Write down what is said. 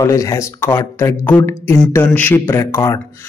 College has got the good internship record.